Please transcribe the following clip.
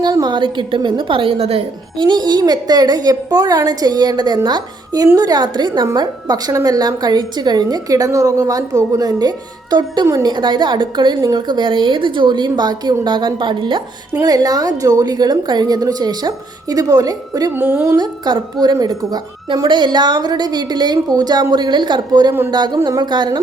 മാറിക്കിട്ടുമെന്ന് പറയുന്നത്. ഇനി ഈ മെത്തേഡ് എപ്പോഴാണ് ചെയ്യേണ്ടതെന്നാൽ, ഇന്നു രാത്രി നമ്മൾ ഭക്ഷണമെല്ലാം കഴിച്ചു കഴിഞ്ഞ് കിടന്നുറങ്ങുവാൻ പോകുന്നതിന്റെ തൊട്ട് മുന്നേ, അതായത് അടുക്കളയിൽ നിങ്ങൾക്ക് വേറെ ഏത് ജോലിയും ബാക്കി ഉണ്ടാകാൻ പാടില്ല. നിങ്ങൾ എല്ലാ ജോലികളും കഴിഞ്ഞതിനു ശേഷം ഇതുപോലെ ഒരു 3 കർപ്പൂരം എടുക്കുക. നമ്മുടെ എല്ലാവരുടെ വീട്ടിലെയും പൂജാമുറികളിൽ കർപ്പൂരം ഉണ്ടാകും. നമ്മൾ കാരണം.